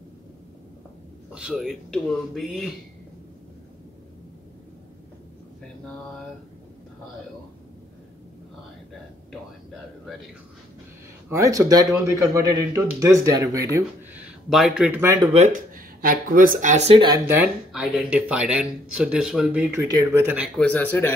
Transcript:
So it will be phenyl thiohydantoin derivative. Alright, so that will be converted into this derivative by treatment with aqueous acid and then identified. And so this will be treated with an aqueous acid.